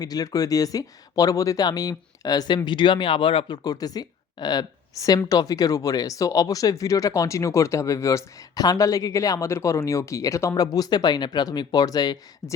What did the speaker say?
Delete করে দিয়েছি। পরবর্তীতে আমি সেম ভিডিও আমি আবার আপলোড করতেছি সেম টপিকের উপরে। সো অবশ্যই ভিডিওটা কন্টিনিউ করতে হবে ভিউয়ার্স। ঠান্ডা লেগে গেলে আমাদের করণীয় কি, এটা তো আমরা বুঝতে পারি না প্রাথমিক পর্যায়ে।